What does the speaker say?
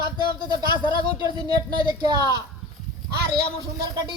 ভাবতে ভাবতে তো গাছ হারা উঠেছি, নেট নাই দেখা। আর এমন সুন্দর একটা।